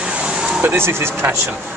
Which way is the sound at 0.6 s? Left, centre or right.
Right.